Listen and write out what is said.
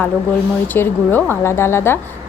কালো গোলমরিচের গুঁড়ো আলাদা আলাদা।